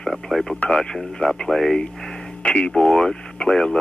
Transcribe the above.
I play percussions, I play keyboards, play a little.